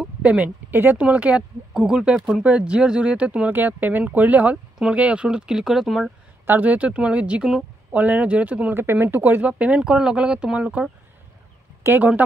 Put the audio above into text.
Payment. এতিয়া তোমালোকে ইয়াত গুগল পে', ফোনপে', জিঅ'ৰ জৰিয়তে তোমালোকে ইয়াত পে'মেণ্ট কৰিলে হ'ল। তোমালোকে এই অপশ্যনটোত ক্লিক কৰিলে তাৰ জৰিয়তে তোমালোকে যিকোনো অনলাইনৰ জৰিয়তে তোমালোকে পে'মেণ্টটো কৰি দিবা। পে'মেণ্ট কৰাৰ লগে লগে তোমালোকৰ কেইঘণ্টা।